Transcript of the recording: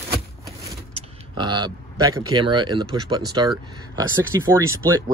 Backup camera and the push button start. 60-40 split.